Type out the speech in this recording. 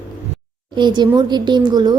এই যে মুরগির ডিমগুলো।